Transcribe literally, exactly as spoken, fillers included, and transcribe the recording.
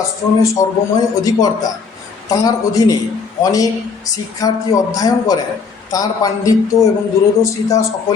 আশ্রমের সর্বময় অধিকর্তা। তাঁর অধীনে অনেক শিক্ষার্থী অধ্যয়ন করেন। তাঁর পাণ্ডিত্য এবং দূরদর্শিতা সকল।